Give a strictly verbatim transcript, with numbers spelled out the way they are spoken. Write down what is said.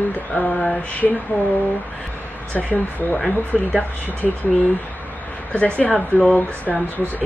Uh, Shein haul to film for, and hopefully that should take me, because I still have vlogs that I'm supposed to